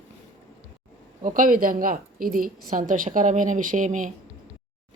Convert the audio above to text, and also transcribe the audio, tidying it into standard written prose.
ఒక విధంగా ఇది సంతోషకరమైన విషయమే.